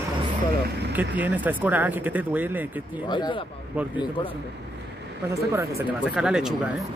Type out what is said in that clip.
¿Qué tienes? ¿Traes coraje? ¿Qué te duele? ¿Qué tienes? ¿Por qué? ¿Qué pasó? Pasaste coraje, se te va a secar la lechuga, ¿eh?